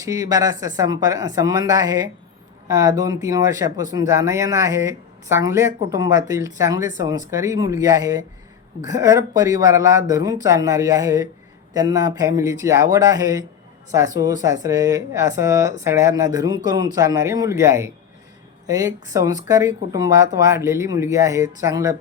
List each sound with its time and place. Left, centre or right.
0.0 s speech: centre